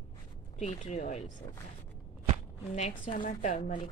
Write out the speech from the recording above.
Tea tree oil soap है। Next है हमारा टर्मरिक।